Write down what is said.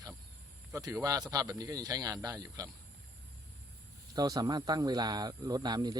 ครับ ก็ถือว่าสภาพแบบนี้ก็ยังใช้งานได้อยู่ครับ เราสามารถตั้งเวลารดน้ำนี้ได้